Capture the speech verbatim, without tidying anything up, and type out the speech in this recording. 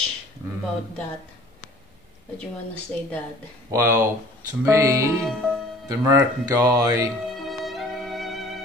About that. What do you wanna say, Dad? Well, to me, the American guy.